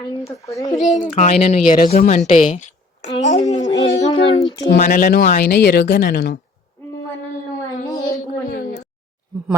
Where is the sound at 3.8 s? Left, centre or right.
Left.